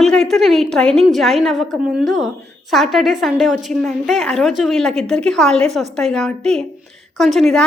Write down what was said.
మామూలుగా అయితే నేను ఈ ట్రైనింగ్ జాయిన్ అవ్వకముందు సాటర్డే, సండే వచ్చిందంటే ఆ రోజు వీళ్ళకిద్దరికి హాలిడేస్ వస్తాయి కాబట్టి కొంచెం.